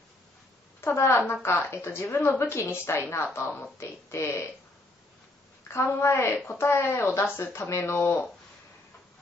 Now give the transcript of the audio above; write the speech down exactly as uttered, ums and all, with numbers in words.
ただなんか、えっと、自分の武器にしたいなとは思っていて、考え答えを出すための。